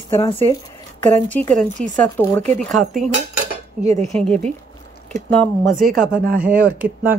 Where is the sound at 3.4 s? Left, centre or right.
Right.